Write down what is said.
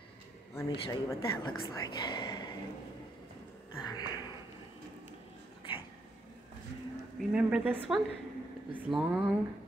Let me show you what that looks like. Okay. Remember this one? It was long.